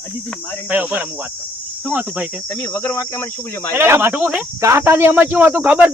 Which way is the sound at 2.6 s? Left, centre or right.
Left.